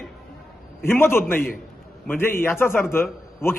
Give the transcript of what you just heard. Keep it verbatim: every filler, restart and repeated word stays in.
हिंमत होत नाहीये. म्हणजे याचाच अर्थ वकील.